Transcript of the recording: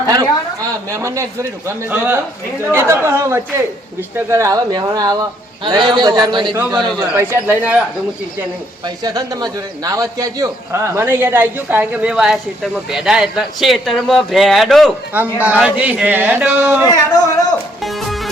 હારું. હા, મહેમાનને એક જોડી ઢોકળા મેલ દેજો. એ તો પણ હવે વચ્ચે વિસનગર આવે, મહેસાણા આવે, લઈ આવો બજારમાં. બરોબર. પૈસા જ લઈને આવ્યો, હજુ હું ચિંતા નહીં. પૈસા થાય ને તમારા જોડે ના વાત ત્યાં જ્યો. મને યાદ આવી ગયું, કારણ કે મેં વાયા ખેતરમાં ભેડા, એટલે ખેતરમાં ભેડો. અંબાજી હેડો. હેડો હેડો.